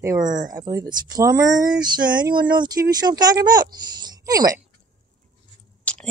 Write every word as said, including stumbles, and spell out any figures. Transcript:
They were, I believe it's plumbers. Uh, anyone know the T V show I'm talking about? Anyway.